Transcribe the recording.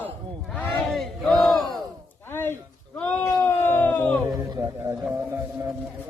ชัยโย ชัยโย โมเลสักยานังนัน